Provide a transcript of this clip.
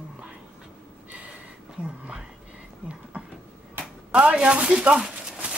4枚、4枚、4枚。あー、破けた。